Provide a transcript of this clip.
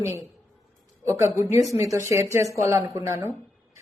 ఒక good news మీతో share చేసుకోవాలనుకున్నాను.